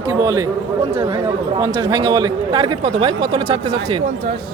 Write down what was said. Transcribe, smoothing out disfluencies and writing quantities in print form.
কি বলে? 50 ভাঙা বলে। 50 ভাঙা বলে। টার্গেট কত ভাই, কত হলে ছাড়তে চাচ্ছেন? 50।